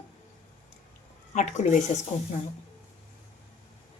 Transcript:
అటుకులు వేసేసుకుంటున్నాను.